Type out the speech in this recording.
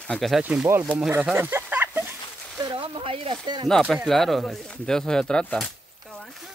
Aunque sea chimbol, vamos a ir a hacer. Pero vamos a ir a hacer. No, pues claro, de eso se trata.